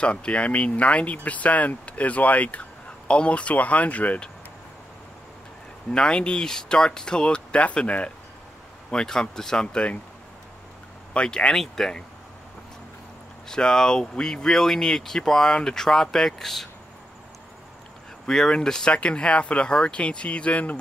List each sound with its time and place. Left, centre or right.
0.0 s speech: left
5.9 s speech: centre
8.9 s speech: centre
11.1 s speech: centre
13.5 s speech: centre
18.2 s speech: centre; by 20.8 s left